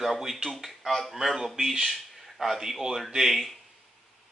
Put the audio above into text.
That we took at Myrtle Beach the other day.